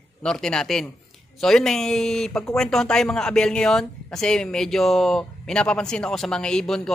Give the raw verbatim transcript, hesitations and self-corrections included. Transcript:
Norte natin. So yun, may pagkukwentuhan tayo mga kabiyel ngayon kasi medyo may napapansin ako sa mga ibon ko.